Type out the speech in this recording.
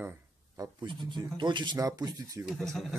Опустите, точечно опустите его, пацаны.